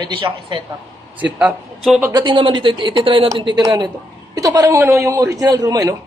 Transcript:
Pwede siyang i-set up. Sit up. So pagdating naman dito, ititry natin, titignan ito. Ito parang ano, yung original Ruma, no?